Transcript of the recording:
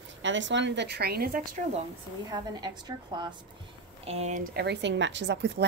Now this one, the train is extra long, so we have an extra clasp and everything matches up with